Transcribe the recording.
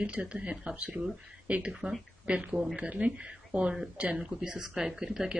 जाता है। आप ज़रूर एक दफ़ा बेल को ऑन कर लें और चैनल को भी सब्सक्राइब करें ताकि।